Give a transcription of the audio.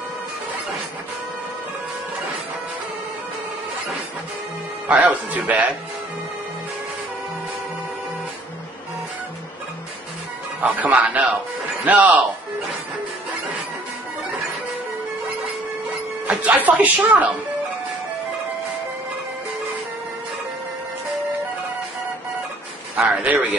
Alright, that wasn't too bad. Oh, come on, no. No! I fucking shot him! Alright, there we